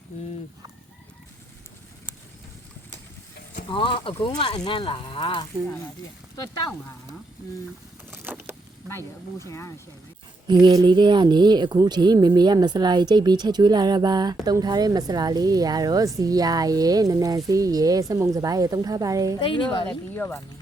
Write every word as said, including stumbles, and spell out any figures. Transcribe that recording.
อืมအော်အခုမှအနံ့လာ တော့တောင့်လာနော် อืม မိုက်တယ်အပူရှင်ရရှယ်ပဲ ငယ်ငယ်လေးတည်းကနေအခုထိမေမေကမဆလာကြီးကြိတ်ပြီးချက်ကျွေးလာတာပါ။တုံးထားတဲ့မဆလာလေးတွေကတော့ဇီယာရယ်နနန်စီရယ်စမုံစပါးရယ်တုံးထားပါတယ် တိတ်နေပါပြီ ပြီးတော့ပါမယ်။